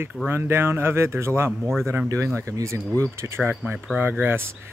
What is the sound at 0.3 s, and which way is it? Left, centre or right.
Speech, right.